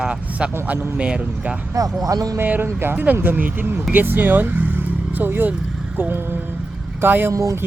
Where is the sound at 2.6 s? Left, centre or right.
Right.